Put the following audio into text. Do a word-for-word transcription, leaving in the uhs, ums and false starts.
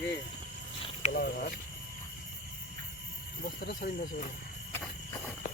বস্তাটা ছাড়ি না।